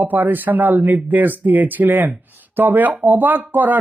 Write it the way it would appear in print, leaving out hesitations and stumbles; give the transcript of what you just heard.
Operational নির্দেশ দিয়েছিলেন। তবে অবাক করার